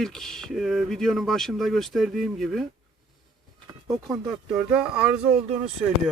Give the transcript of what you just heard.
İlk videonun başında gösterdiğim gibi o kontaktörde arıza olduğunu söylüyor.